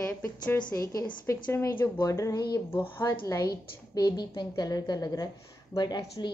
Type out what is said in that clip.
Picture से कि इस पिक्चर में जो बॉर्डर है ये बहुत light baby pink colour का लग रहा है, बट एक्चुअली।